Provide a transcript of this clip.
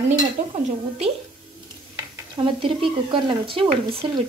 தண்ணி மட்டும் கொஞ்சம் ஊற்றி நம்ம திருப்பி குக்கரில் வச்சு ஒரு விசில் விட்டு.